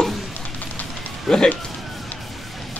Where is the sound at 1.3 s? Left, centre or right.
Centre.